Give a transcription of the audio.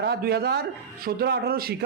2017-18 শিক্ষা।